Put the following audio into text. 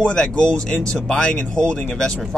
That goes into buying and holding investment